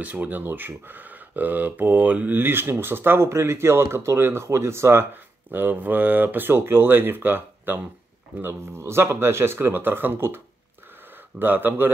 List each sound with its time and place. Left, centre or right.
0.0 s speech: right